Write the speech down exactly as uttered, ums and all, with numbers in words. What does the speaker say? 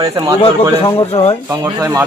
এসে মারধর করে। সংঘর্ষ হয়। সংঘর্ষ হয়।